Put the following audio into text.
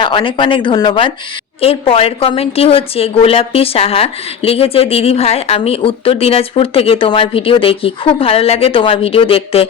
অনেক অনেক ধন্যবাদ। এর পরের কমেন্টটি হচ্ছে গোলাপি সাহা লিখেছে, দিদি ভাই আমি উত্তর দিনাজপুর থেকে তোমার ভিডিও দেখি, খুব ভালো লাগে তোমার ভিডিও দেখতে।